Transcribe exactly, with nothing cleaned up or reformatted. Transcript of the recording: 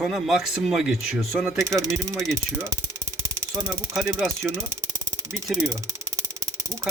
Sonra maksimuma geçiyor. Sonra tekrar minimuma geçiyor. Sonra bu kalibrasyonu bitiriyor. Bu.